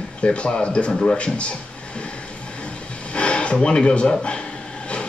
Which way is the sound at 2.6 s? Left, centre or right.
Left.